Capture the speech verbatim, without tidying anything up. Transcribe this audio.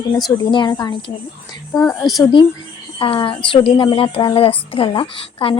ശ്രുതിനെയാണ് കാണിക്കുന്നത്. അപ്പോൾ ശ്രുതിയും ശ്രുതിയും തമ്മിൽ അത്ര നല്ല രസത്തിലല്ല. കാരണം.